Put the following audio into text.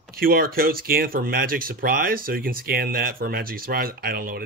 QR code scan for Magic Surprise. So you can scan that for Magic Surprise. I don't know what it